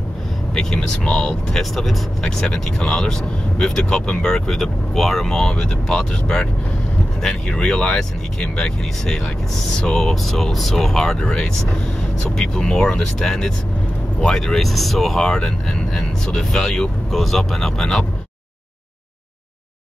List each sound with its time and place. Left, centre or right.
0.6 s speech: centre
1.6 s speech: centre
11.1 s speech: centre